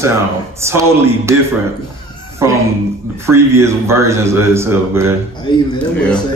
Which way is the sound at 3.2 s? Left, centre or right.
Centre.